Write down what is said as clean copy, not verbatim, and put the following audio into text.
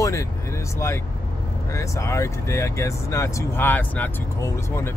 Morning, and it's like, it's all right today, I guess. It's not too hot, it's not too cold. It's one of